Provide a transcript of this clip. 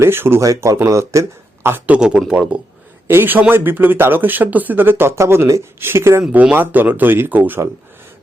শুরু হয় কল্পনা দত্তের আত্মগোপন পর্ব। এই সময় বিপ্লবী তারকেশ্বর দস্তিদারের তত্ত্বাবধানে শিখে নেন বোমা তৈরির কৌশল।